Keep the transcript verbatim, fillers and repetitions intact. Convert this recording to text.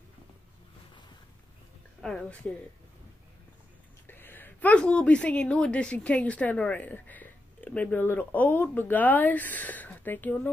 Alright, let's get it. First, we'll be singing New Edition, Can You Stand the Rain? It may be a little old, but guys, I think you'll know.